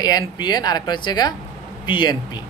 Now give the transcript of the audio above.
NPN আর একটা হচ্ছে গা পিএনপি।